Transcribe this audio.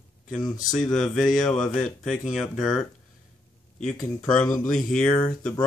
You can see the video of it picking up dirt. You can probably hear the